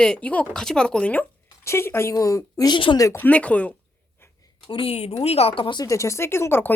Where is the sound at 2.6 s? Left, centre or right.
Left.